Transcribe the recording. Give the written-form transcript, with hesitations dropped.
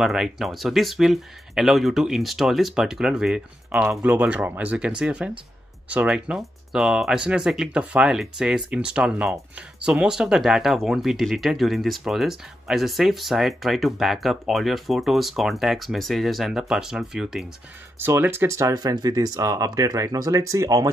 Right now. So this will allow you to install this particular way GlobalROM, as you can see, friends. So right now, so as soon as I click the file, it says install now. So most of the data won't be deleted during this process. As a safe side, try to back up all your photos, contacts, messages, and the personal few things. So let's get started, friends, with this update right now. So let's see how much